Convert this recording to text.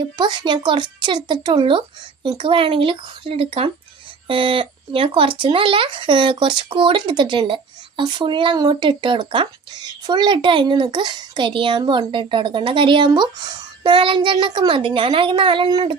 ഇപ്പോൾ ഞാൻ കുറച്ചെടുത്തിട്ടുള്ളൂ, നിങ്ങൾക്ക് വേണമെങ്കിൽ എടുക്കാം. ഞാൻ കുറച്ചെന്നല്ല, കുറച്ച് കൂടെ എടുത്തിട്ടുണ്ട്. ആ ഫുൾ അങ്ങോട്ട് ഇട്ട് കൊടുക്കാം. ഫുൾ ഇട്ട് കഴിഞ്ഞ് നിങ്ങൾക്ക് കരിയാമ്പ് കൊണ്ട് ഇട്ട് കൊടുക്കണ്ട. കരിയാമ്പ് നാലഞ്ചെണ്ണൊക്കെ മതി. ഞാനാകെ നാലെണ്ണം.